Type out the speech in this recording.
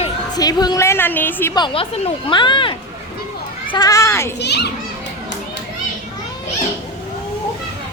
ชี้เพิ่งเล่นอันนี้ชี้บอกว่าสนุกมาก ใช่